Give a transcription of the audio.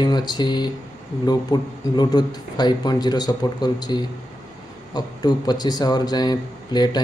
ଅଛି, bluetooth 5.0 support କରୁଛି, up to 25 hour ଯାଏଁ ପ୍ଲେ ଟାଇମ୍।